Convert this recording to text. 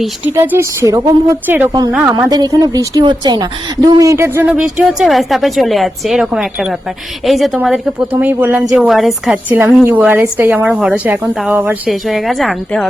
বৃষ্টিটা যে সেরকম হচ্ছে এরকম না, আমাদের এখানে বৃষ্টি হচ্ছেই না, 2 মিনিটের জন্য বৃষ্টি হচ্ছে ব্যাস তারপরে চলে যাচ্ছে, এরকম একটা ব্যাপার। এই যে তোমাদেরকে প্রথমেই বললাম যে ওআরএস খাচ্ছিলাম, এই ওআরএসটাই আমার ভরসা এখন, তাও আবার শেষ হয়ে গেছে, আনতে হবে।